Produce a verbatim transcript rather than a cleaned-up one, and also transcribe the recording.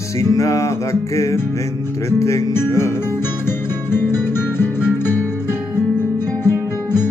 Sin nada que me entretenga.